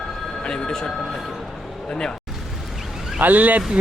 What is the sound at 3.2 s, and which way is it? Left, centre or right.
Speech, right.